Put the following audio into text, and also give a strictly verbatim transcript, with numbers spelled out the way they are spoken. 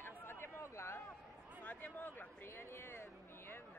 A sad je mogla, sad je mogla, prije nije, nije, ne.